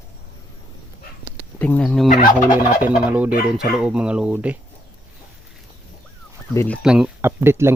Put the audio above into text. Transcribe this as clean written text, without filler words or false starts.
Tingnan yung mga huli natin, mga lodi, doon sa loob, mga lodi. Update lang.